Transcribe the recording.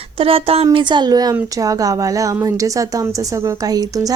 तर आता आम्ही चाललो आहे आमच्या गावाला, म्हणजेच आता आमचं सगळं काही इथून.